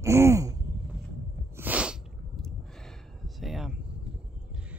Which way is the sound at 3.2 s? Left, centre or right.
Centre.